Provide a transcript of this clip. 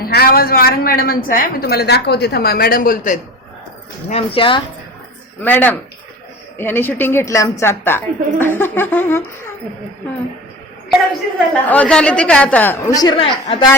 हा आवाज वारंग मॅडमांचा आहे. मी तुम्हाला दाखवते, थांबा. मॅडम बोलतायत. हे आमच्या मॅडम, ह्यांनी शूटिंग घेतलं आमचं आता. ओ, झाले ते काय आता उशीर नाही आता.